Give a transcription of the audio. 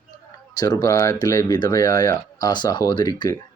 ചെറുപ്രായത്തിലെ വിധവയായ ആ സഹോദരിക്ക്.